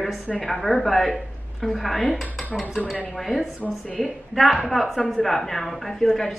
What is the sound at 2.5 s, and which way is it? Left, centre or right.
Dishes, left.